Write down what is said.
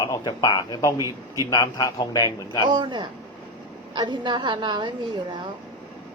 ออกจากปากยังต้องมีกินน้ำทะทองแดงเหมือนกัน โอ้เนี่ย อทินนาทานาไม่มีอยู่แล้ว